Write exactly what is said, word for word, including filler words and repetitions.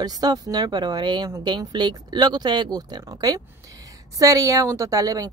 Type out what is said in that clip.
El softener, pero haré Game Flix, lo que ustedes gusten, ¿ok? Sería un total de veinte.